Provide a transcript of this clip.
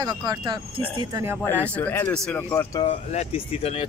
Meg akarta tisztítani a Balázsnak a Először akarta letisztítani a